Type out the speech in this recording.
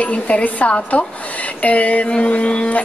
Interessato.